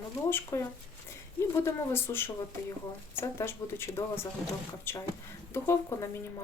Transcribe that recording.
Ложкою і будемо висушувати його. Це теж буде чудова заготовка в чай. Духовку на мінімальну.